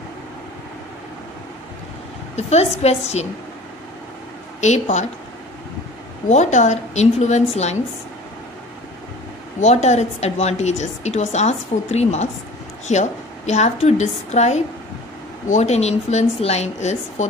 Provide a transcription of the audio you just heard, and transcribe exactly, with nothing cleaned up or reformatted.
The first question, A part, what are influence lines? What are its advantages? It was asked for three marks. Here you have to describe what an influence line is for.